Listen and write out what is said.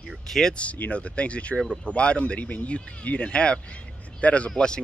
Your kids, the things that you're able to provide them that even you didn't have, that is a blessing.